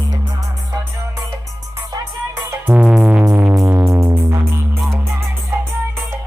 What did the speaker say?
(no speech)